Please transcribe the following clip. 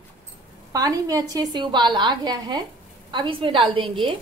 पानी में अच्छे से उबाल आ गया है। अब इसमें डाल देंगे।